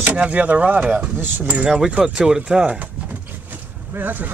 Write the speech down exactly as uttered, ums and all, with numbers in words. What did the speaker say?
Should have the other rod out. This should be now. We caught two at a time. Man, that's a